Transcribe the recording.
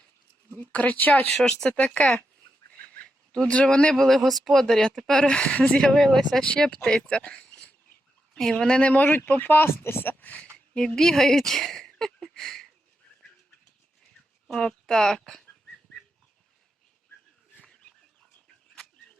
Кричать, що ж це таке? Тут же вони були господарі, а тепер з'явилася ще птиця. І вони не можуть попастися. І бігають. Отак.